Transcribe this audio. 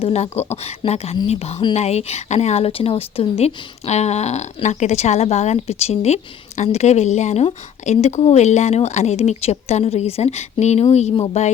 నాకు నాకు అన్నీ బాగున్నాయి అనే ఆలోచన వస్తుంది. నాకైతే చాలా బాగా అనిపించింది, అందుకే వెళ్ళాను. ఎందుకు వెళ్ళాను అనేది మీకు చెప్తాను రీజన్. నేను ఈ మొబైల్.